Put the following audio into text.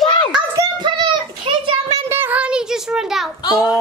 I was going to put a cage up and then Honey just ran out.